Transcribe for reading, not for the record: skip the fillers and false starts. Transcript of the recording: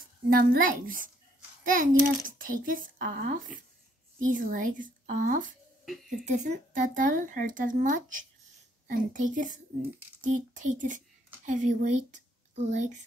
Numb legs. Then you have to take this off, these legs off. That doesn't hurt as much. And take this heavyweight legs.